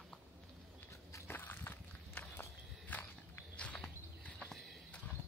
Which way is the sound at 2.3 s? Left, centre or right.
Left.